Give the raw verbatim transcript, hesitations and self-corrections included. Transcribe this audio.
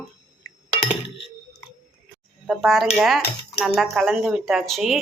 இப்போ பாருங்கள், நல்லா கலந்து விட்டாச்சு.